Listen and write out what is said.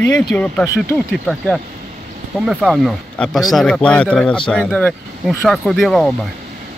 Clienti li ho persi tutti perché come fanno a passare qua e attraversare? A prendere un sacco di roba.